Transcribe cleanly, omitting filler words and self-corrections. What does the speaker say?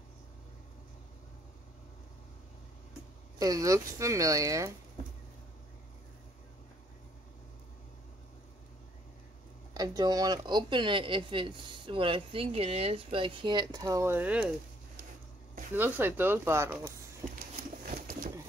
It looks familiar. I don't want to open it if it's what I think it is, but I can't tell what it is. It looks like those bottles.